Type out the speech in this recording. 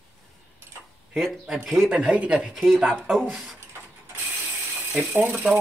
Hört beim heutigen Kebab auf. Im Untertag.